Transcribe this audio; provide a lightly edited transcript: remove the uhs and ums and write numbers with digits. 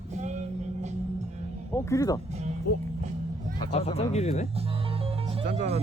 어, 길이다. 어? 아, 가짜 길이네? 진짜인 줄 알았는데.